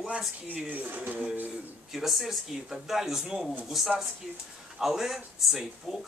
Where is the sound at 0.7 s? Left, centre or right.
Right.